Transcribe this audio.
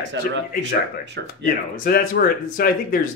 Exactly. Sure. You know, so that's where, so I think there's